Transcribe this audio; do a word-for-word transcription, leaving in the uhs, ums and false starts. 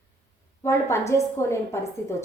వాళ్ళు పనిచేసుకోలేని పరిస్థితి.